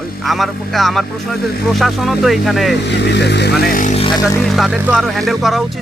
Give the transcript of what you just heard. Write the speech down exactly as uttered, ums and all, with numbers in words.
আমার আমার প্রশ্ন হচ্ছে, প্রশাসনও তো এখানে ই দিতেছে, মানে একটা জিনিস তাদের তো আরো হ্যান্ডেল করা উচিত।